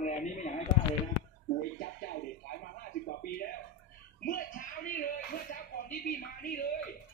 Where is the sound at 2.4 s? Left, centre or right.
Left.